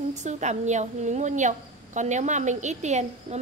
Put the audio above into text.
sưu tầm nhiều thì mình mua nhiều. Còn nếu mà mình ít tiền mà.